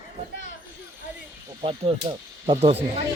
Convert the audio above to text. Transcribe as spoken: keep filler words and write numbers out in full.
பத்து வருஷம். பத்து வருஷம்.